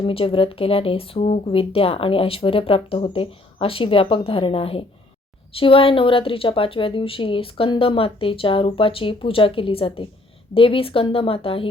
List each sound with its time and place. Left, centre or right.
0.0 s speech: left